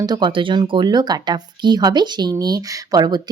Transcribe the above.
কতজন করলো, cut off কী হবে সেই নিয়ে পরবর্তী।